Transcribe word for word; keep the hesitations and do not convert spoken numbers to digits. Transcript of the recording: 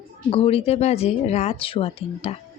ঘড়িতে বাজে রাত সোয়া তিনটা।